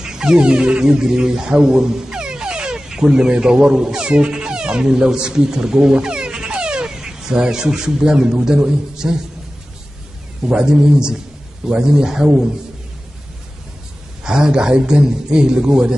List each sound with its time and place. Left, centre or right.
0.0 s speech: centre
10.5 s a man's voice: centre
14.2 s a man's voice: centre